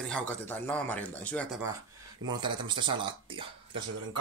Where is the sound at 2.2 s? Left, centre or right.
Centre.